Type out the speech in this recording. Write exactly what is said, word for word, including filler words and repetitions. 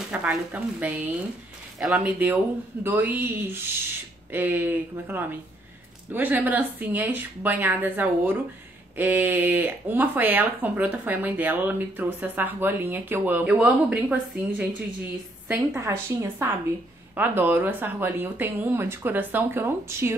Trabalho também. Ela me deu dois... É, como é que é o nome? Duas lembrancinhas banhadas a ouro. É, uma foi ela que comprou, outra foi a mãe dela. Ela me trouxe essa argolinha que eu amo. Eu amo brinco assim, gente, de sem tarraxinha, sabe? Eu adoro essa argolinha. Eu tenho uma de coração que eu não tiro.